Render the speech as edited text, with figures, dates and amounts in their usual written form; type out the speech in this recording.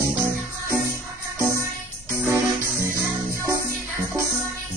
(no speech)